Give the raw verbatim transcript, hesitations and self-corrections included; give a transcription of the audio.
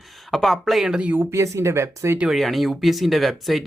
അപ്പോൾ അപ്ലൈ ചെയ്യേണ്ടത് U P S സിന്റെ വെബ്സൈറ്റ് വഴിയാണ്. U P S സിന്റെ വെബ്സൈറ്റ്.